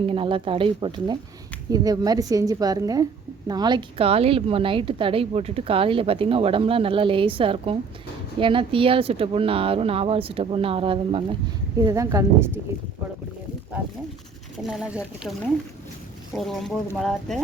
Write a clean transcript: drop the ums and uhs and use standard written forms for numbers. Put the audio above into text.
நீங்கள் நல்லா தடவி போட்டுருங்க. இதை மாதிரி செஞ்சு பாருங்கள். நாளைக்கு காலையில் நைட்டு தடவி போட்டுட்டு காலையில் பார்த்திங்கன்னா உடம்புலாம் நல்லா லேசாக இருக்கும். ஏன்னா தீயால் சுட்ட புண்ணு ஆறும், நாவால் சுட்ட புண்ணு ஆறாதும்பாங்க. இதுதான் கண் திருஷ்டிக்கு போடக்கூடியது. பாருங்கள் என்னெல்லாம் சேர்த்துருக்கோம்னு. ஒரு 9 மிளகாத்தை.